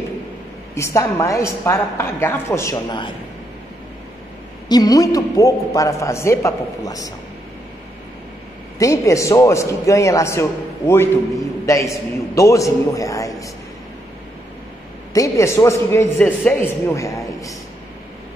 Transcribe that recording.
Está mais para pagar funcionário e muito pouco para fazer para a população. Tem pessoas que ganham lá seu 8 mil, 10 mil, 12 mil reais. Tem pessoas que ganham 16 mil reais.